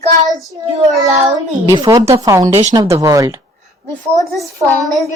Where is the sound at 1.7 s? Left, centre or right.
Centre.